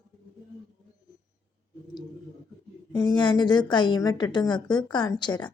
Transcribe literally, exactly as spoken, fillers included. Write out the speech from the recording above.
ഇനി ഞാനിത് കയ്യുമിട്ടിട്ട് നിങ്ങൾക്ക് കാണിച്ചു തരാം.